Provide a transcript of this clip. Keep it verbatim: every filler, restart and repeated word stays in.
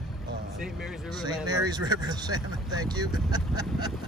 Uh, Saint Mary's River. Saint Mary's River salmon, thank you.